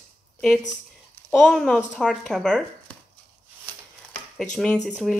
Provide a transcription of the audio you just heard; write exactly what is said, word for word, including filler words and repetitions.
It's almost hardcover, which means it's really